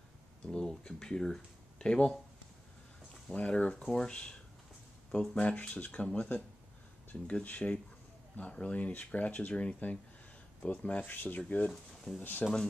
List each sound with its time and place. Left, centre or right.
0.5 s speech: centre
3.3 s speech: left
7.4 s speech: left
11.7 s speech: centre
12.2 s speech: left